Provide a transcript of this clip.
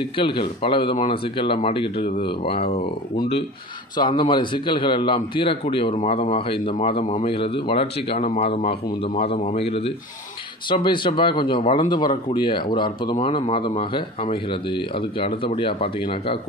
சிக்கல்கள், பல விதமான சிக்கலில் மாட்டிக்கிட்டு இருக்கிறது உண்டு. ஸோ அந்த மாதிரி சிக்கல்கள் எல்லாம் தீரக்கூடிய ஒரு மாதமாக இந்த மாதம் அமைகிறது. வளர்ச்சிக்கான மாதமாகவும் இந்த மாதம் அமைகிறது. ஸ்டெப் பை ஸ்டெப்பாக கொஞ்சம் வளர்ந்து வரக்கூடிய ஒரு அற்புதமான மாதமாக அமைகிறது. அதுக்கு அடுத்தபடியாக பார்த்தீங்கன்னாக்கா